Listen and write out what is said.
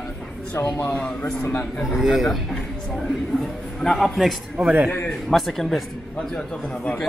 Shawarma restaurant in Uganda. So now up next, over there, yeah. My second best. What you are talking about?